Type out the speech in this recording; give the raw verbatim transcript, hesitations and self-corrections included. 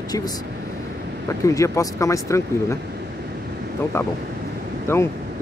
Para que um dia possa ficar mais tranquilo, né? Então tá bom. Então.